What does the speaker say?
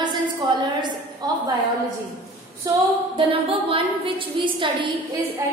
And scholars of biology. So the number one which we study is